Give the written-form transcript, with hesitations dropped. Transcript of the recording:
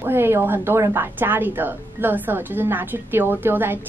会有很多人把家里的垃圾就是拿去丢在。